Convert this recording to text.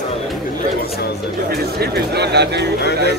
If it's not that, then you.